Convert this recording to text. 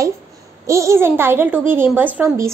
A is entitled to be reimbursed from B's.